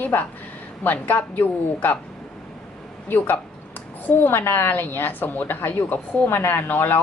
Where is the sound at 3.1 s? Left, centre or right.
Left.